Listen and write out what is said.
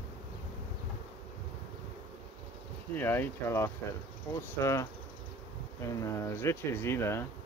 Și aici la fel. O să, în 10 zile,